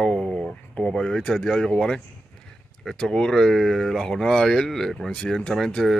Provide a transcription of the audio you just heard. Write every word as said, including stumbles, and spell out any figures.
Como periodista del diario Cubanés. Esto ocurre la jornada de ayer, coincidentemente.